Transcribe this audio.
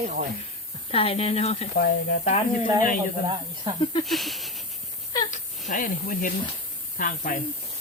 ถ่ายแน่นอน ไปกะตันได้ ข่อยบ่ได้ ใช่นี่ มันเห็นทางไป